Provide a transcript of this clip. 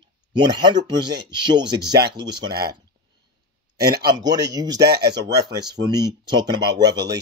100% shows exactly what's going to happen. And I'm going to use that as a reference for me talking about Revelation.